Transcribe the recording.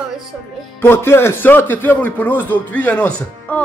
Su mi. Pa sad je trebalo i po nos dobiti, viđaj nosa.